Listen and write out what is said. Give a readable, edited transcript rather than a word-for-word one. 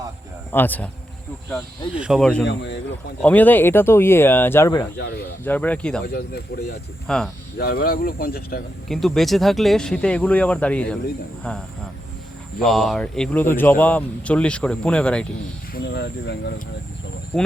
আচ্ছা, টুকটাক এই যে সবার জন্য। এগুলো 50। অমিয়দা, এটা তো ইয়ে জারবেরা। জারবেরা। জারবেরা কি দাম? অযত্নে পড়ে যাচ্ছে। হ্যাঁ, জারবেরাগুলো 50 টাকা। কিন্তু বেঁচে থাকলে শীতে এগুলোই আবার দাঁড়িয়ে যাবে। এগুলোই দাঁড়িয়ে। হ্যাঁ হ্যাঁ। আর এগুলো তো জবা 40 করে, Pune variety. Pune variety, Bangalore variety সব আছে। পুনে।